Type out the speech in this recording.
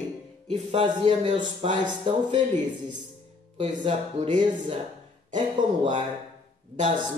E fazia meus pais tão felizes, pois a pureza é como o ar das.